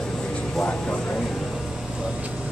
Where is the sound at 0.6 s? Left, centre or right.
Centre.